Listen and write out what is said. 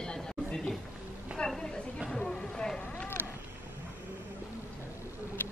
Stadium. Bukan dekat stadium tu. Dekat.